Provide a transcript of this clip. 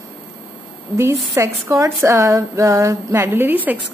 These sex cords, medullary sex